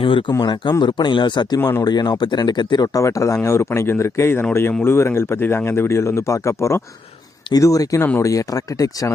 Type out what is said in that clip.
அனைவருக்கும் வணக்கம். விற்பனையில் சக்திமானுடைய 42 கத்தி ரொட்டாவேட்டர் தாங்க விற்பனைக்கு வந்திருக்கு. இதனுடைய முழு விவரங்கள் பற்றி தாங்க இந்த வீடியோவில் வந்து பார்க்க போகிறோம். இது வரைக்கும் நம்மளுடைய Tractor Tech channel.